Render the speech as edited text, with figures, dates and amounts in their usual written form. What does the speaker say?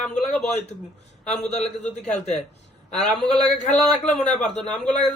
আমগো লাগে ভয় থাকবো, আমগো লাগে যদি খেলতে হয়। আর আমগো লাগে খেলা রাখলে মনে হয় পারতো না, আমগো লাগে।